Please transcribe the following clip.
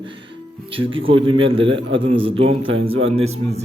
Çizgi koyduğum yerlere adınızı, doğum tarihinizi ve anne isminizi